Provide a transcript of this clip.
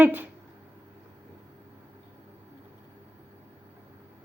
Miti.